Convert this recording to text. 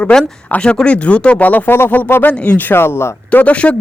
করবেন। আশা করি দ্রুত ভালো ফলাফল পাবেন ইনশাআল্লাহ। তো দর্শক,